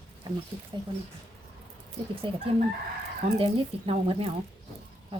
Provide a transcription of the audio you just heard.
ตำบักพริกใส่ก่อนนะคะ ใส่พริกใส่กระเทียมนำ หอมแดงนี่พริกเน่าหมดแม่เอา